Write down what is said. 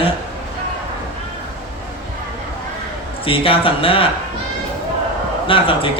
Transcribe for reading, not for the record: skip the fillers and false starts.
สีกาสั่งนาค นาคสั่งสี